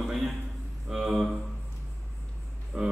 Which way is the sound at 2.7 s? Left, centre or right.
Right.